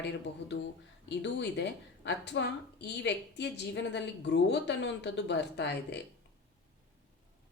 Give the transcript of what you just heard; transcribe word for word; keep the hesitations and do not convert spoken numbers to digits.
ಮಾಡಿರಬಹುದು, ಇದೂ ಇದೆ. ಅಥವಾ ಈ ವ್ಯಕ್ತಿಯ ಜೀವನದಲ್ಲಿ ಗ್ರೋತ್ ಅನ್ನುವಂಥದ್ದು ಬರ್ತಾ ಇದೆ.